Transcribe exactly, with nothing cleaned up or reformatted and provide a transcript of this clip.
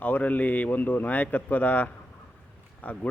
ಅವರಲ್ಲಿ ಒಂದು ನಾಯಕತ್ವದ ಆ ಗುಣ.